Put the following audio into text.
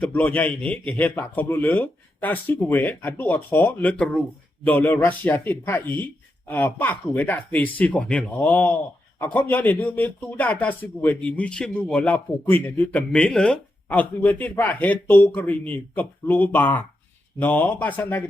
တဘျီညါအံၤန့ၣ် ကဟဲသးခီဖျိလၢ တၢ်စုကဝဲၤအဒိၣ်အထီလၢတရူး ဒီးလၢ Russia သ့ၣ်တဖၣ်အံၤ ပၣ်ဃုာ်ဝဲဒၣ်သ့စ့ၢ်ကီးန့ၣ်လီၤ. အခီပညီန့ၣ်ဒုး မ့ၢ်သူဒၣ်တၢ်စုကဝဲၤဒ်မုၢ်ဆ့ၣ်မုၢ်ဂီၤလၢအပူၤကွံာ်န့ၣ်ဒုး တမ့ၢ်လၢ အသုဝဲသ့ၣ်တဖၣ်ဟဲတိကရံၣ်နံၤကဖျိဘၣ် ဘၣ်ဆၣ်သနာ်က့